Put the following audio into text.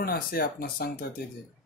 असे आपण सांगतात येते.